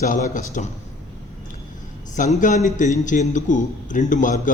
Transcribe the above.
చాలా కష్టం. సంగాన్ని త్యజించేందుకు రెండు మార్గాలు.